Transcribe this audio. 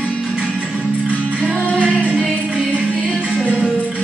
No, it makes me feel so.